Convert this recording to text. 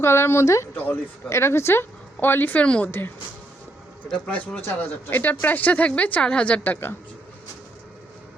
Colour মধ্যে। এটা olive. এটা হচ্ছে অলিভের মধ্যে। এটা প্রাইস পড়বে 4000 টাকা। এটার প্রাইসটা থাকবে 4000 টাকা।